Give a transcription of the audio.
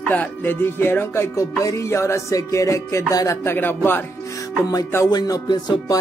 Le dijeron que hay coper y ahora se quiere quedar hasta grabar. Con Myke Tower no pienso parar.